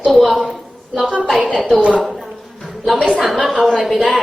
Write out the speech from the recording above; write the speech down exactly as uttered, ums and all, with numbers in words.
ตัว เราก็ไปแต่ตัว เราไม่สามารถเอาอะไรไปได้